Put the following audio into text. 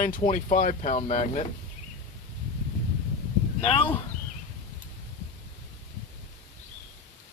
925 pound magnet. Now,